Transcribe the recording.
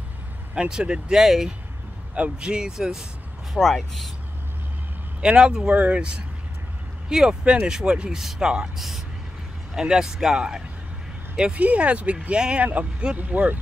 unto the day of Jesus Christ. In other words, he'll finish what he starts, and that's God. If he has began a good work